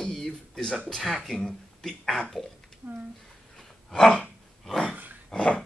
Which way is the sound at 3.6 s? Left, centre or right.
Centre.